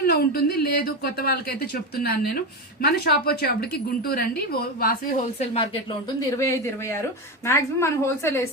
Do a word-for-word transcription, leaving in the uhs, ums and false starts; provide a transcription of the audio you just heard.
లో ఉంటుంది. లేదు, కొత్త వాళ్ళకైతే చెప్తున్నాను నేను. మన షాప్ వచ్చేటప్పటికి గుంటూరు అండి, ఓ- వాసవి హోల్సేల్ మార్కెట్ లో ఉంటుంది, ఇరవై ఐదు ఇరవై ఆరు. మాక్సిమం మనం హోల్సేల్.